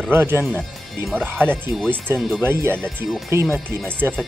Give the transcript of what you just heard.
دراجا بمرحلة ويستن دبي التي أقيمت لمسافة.